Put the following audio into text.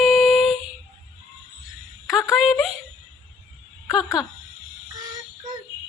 కాకా ఏది? కాకా.